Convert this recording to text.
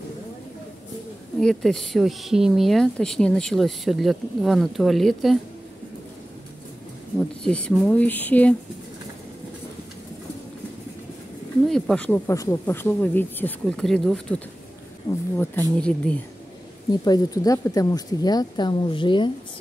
Это все химия. Точнее, началось все для ванны туалета. Вот здесь моющие. Ну и пошло, пошло, пошло. Вы видите, сколько рядов тут. Вот они, ряды. Не пойду туда, потому что я там уже.